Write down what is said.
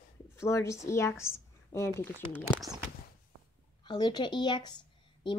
Florges EX, and Pikachu EX. Hawlucha EX, the